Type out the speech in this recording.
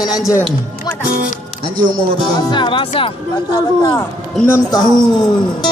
Anja. Anja umur berapa tahun? Basah, basah. 6 tahun. 6 tahun.